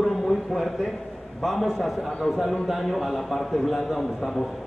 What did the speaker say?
Muy fuerte, vamos a causarle un daño a la parte blanda donde estamos.